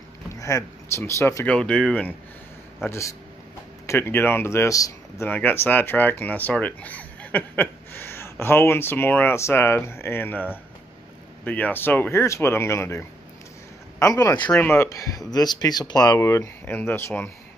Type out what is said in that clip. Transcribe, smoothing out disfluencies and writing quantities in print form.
I had some stuff to go do and I just couldn't get onto this. Then I got sidetracked and I started hoeing some more outside. And but yeah, so here's what I'm gonna do. I'm gonna trim up this piece of plywood and this one.